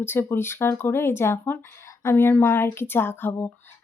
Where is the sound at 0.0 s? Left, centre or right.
Left.